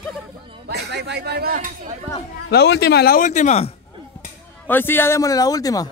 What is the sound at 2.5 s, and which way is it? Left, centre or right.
Speech, left.